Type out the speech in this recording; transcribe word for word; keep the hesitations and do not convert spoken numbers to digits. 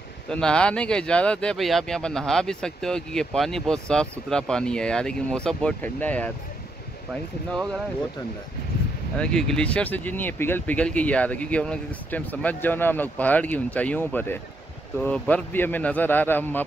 तो नहाने का इजाज़त है भाई, आप यहाँ पर नहा भी सकते हो क्योंकि पानी बहुत साफ़ सुथरा पानी है यार। लेकिन मौसम बहुत ठंडा है यार, पानी ठंडा होगा ना? बहुत ठंडा है। हालांकि ग्लेशियर से जितनी है पिघल पिघल के ही आ रहा है, क्योंकि हम लोग इस टाइम समझ जाओ ना, हम लोग पहाड़ की ऊंचाइयों पर है, तो बर्फ़ भी हमें नज़र आ रहा है। हम।